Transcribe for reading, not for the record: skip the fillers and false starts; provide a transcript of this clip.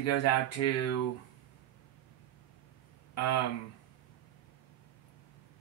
Goes out to